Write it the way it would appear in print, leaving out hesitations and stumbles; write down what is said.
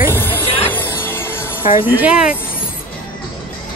Cars and Jacks.